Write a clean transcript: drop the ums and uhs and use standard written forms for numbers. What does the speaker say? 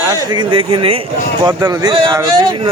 আসলে কিন্তু এখানে পদ্মা নদীর আর বিভিন্ন।